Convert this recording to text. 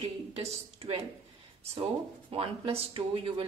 3, it is 12. So 1 plus 2 you will